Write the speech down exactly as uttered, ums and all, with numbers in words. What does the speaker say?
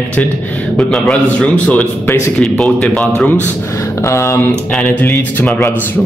With my brother's room, so it's basically both their bathrooms, um, and it leads to my brother's room.